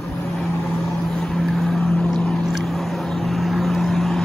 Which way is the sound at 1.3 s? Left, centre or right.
Centre.